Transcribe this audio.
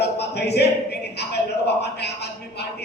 ગુજરાતમાં થઈ છે, એની સામે લડવા માટે આમ આદમી પાર્ટી.